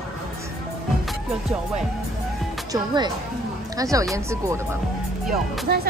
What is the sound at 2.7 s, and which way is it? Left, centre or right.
Speech, centre.